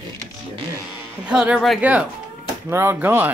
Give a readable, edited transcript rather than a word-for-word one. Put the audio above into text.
Where the hell did everybody go? They're all gone.